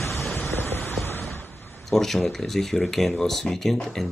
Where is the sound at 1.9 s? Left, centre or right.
Centre.